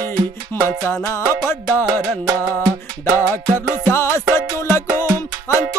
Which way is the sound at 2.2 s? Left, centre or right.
Right.